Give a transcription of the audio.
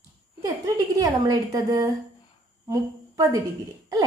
ഇത് എത്ര ഡിഗ്രിയാണ് നമ്മൾ എടുത്തത്? 30 ഡിഗ്രി അല്ലേ?